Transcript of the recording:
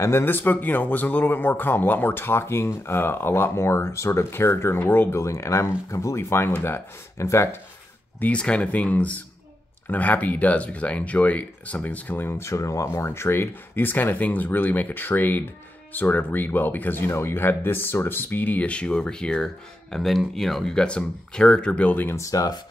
And then this book, you know, was a little bit more calm, a lot more talking, a lot more sort of character and world building, and I'm completely fine with that. In fact, these kind of things, and I'm happy he does because I enjoy Something's Killing the Children a lot more in trade. These kind of things really make a trade sort of read well because, you know, you had this sort of speedy issue over here, and then, you know, you got some character building and stuff.